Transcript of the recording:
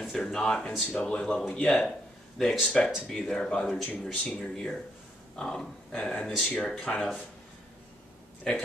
If they're not NCAA level yet, they expect to be there by their junior, senior year. And this year it kind of